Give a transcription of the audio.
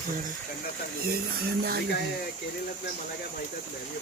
त्यांना सांगू. मी काय केलेलंच नाही, मला काय माहीतच नाही. मी.